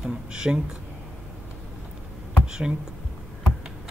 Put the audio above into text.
Shrink, shrink.